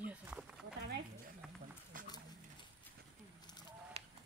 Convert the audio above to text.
¿Otra vez?